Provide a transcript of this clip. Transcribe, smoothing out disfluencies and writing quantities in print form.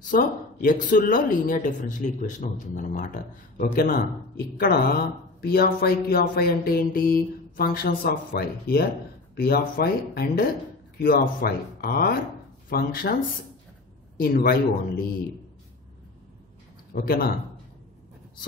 So ఎక్స్లో linear differential equation అవుతుందన్నమాట. ఓకేనా? ఇక్కడ P of y, Q of y అంటే ఏంటి? Functions of y. Here P of y and Q of y are functions in y only. ఓకేనా?